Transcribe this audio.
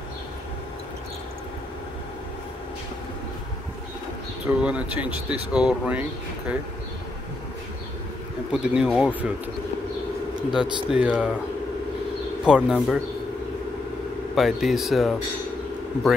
So we're gonna change this O-ring, okay, and put the new oil filter. That's the part number by this brand.